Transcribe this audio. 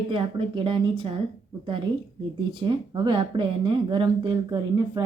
રીતે આપણે કેળાની છાલ ઉતારી લીધી છે. હવે આપણે એને ગરમ તેલ કરીને ફ્રાય.